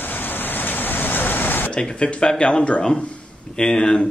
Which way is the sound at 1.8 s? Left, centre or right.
Left.